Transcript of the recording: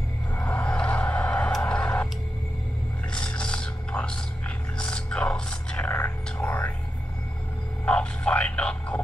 This is supposed to be the Skull's territory. I'll find Uncle.